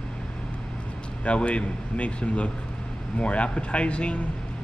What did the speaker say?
That way it makes them look more appetizing.